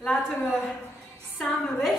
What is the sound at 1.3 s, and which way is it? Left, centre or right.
Speech, centre.